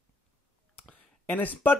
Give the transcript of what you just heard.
En Spartan.